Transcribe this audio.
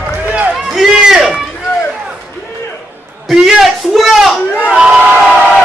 Yeah! BX, what up?